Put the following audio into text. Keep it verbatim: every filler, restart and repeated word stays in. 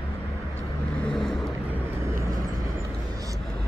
(no speech)